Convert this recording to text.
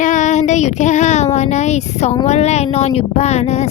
ได้หยุดแค่5 วันนะอีก2 วันแรกนอนอยู่บ้านนะ